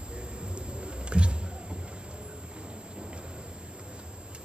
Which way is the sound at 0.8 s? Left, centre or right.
Right.